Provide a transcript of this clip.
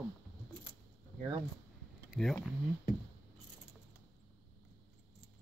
Hear 'em? Yep. Mm-hmm.